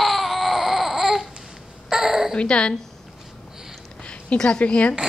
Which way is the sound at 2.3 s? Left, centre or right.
Left.